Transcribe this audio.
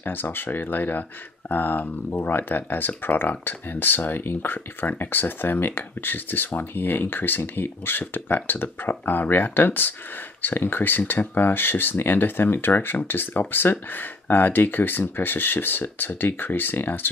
As I'll show you later, we'll write that as a product. And so for an exothermic, which is this one here, increasing heat will shift it back to the reactants. So increasing temperature shifts in the endothermic direction, which is the opposite. Decreasing pressure shifts it. So decreasing,